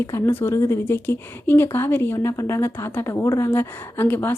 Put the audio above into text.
கண்ணு சொருகுது விஜய்க்கு. இங்கே காவேரி என்ன பண்ணுறாங்க, தாத்தாட்ட ஓடுறாங்க. அங்கே வா.